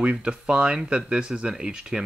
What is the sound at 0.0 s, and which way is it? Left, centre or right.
Speech, right.